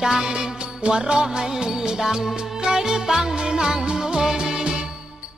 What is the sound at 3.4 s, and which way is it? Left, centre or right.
Music, right.